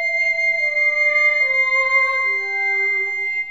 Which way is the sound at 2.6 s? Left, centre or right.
Left.